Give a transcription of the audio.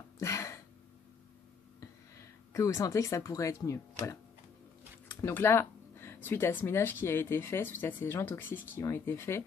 Que vous sentez que ça pourrait être mieux, voilà. Donc là, suite à ce ménage qui a été fait, suite à ces gens toxiques qui ont été faits,